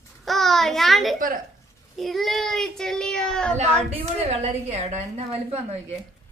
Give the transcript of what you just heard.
ഓ, ഞാൻ സൂപ്പർ. ഇതില് ചെറിയ നല്ല അടിപൊളി വെള്ളരിക്ക കേട്ടോ. എന്നാ വലിപ്പം നോക്കിയേ.